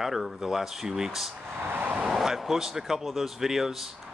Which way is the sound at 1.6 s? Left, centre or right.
Right.